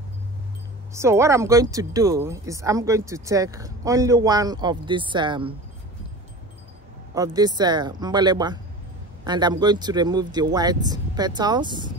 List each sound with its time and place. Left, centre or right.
0.9 s speech: centre
7.2 s speech: centre